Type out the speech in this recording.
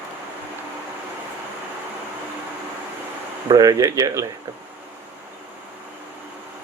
เบลอเยอะๆเลยครับ